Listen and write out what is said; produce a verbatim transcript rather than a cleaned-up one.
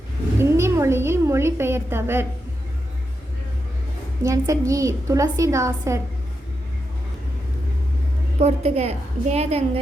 இந்தி மொழியில் மொழிபெயர்த்தவர்? ஆன்சர் இ துளசிதாசர். பொறுத்துக. வேதங்கள்.